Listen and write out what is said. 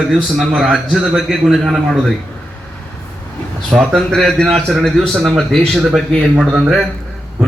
ದಿವಸ ನಮ್ಮ ರಾಜ್ಯದ ಬಗ್ಗೆ ಗುಣಗಾನ ಮಾಡೋದ್ರಿ. ಸ್ವಾತಂತ್ರ್ಯ ದಿನಾಚರಣೆ ದಿವಸ ನಮ್ಮ ದೇಶದ ಬಗ್ಗೆ ಏನು ಮಾಡೋದಂದ್ರೆ.